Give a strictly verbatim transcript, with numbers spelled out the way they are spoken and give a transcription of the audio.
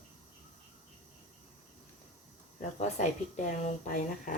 แล้วก็ใส่พริกแดงลงไปนะคะ